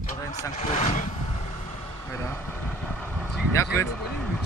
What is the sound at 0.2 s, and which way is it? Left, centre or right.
Speech, centre.